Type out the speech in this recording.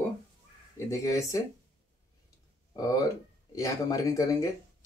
ये देखिए ऐसे, और यहाँ पे मार्किंग करेंगे।